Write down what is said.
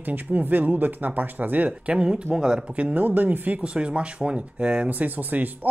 Tem tipo um veludo aqui na parte traseira, que é muito bom, galera, porque não danifica o seu smartphone. Não sei se vocês...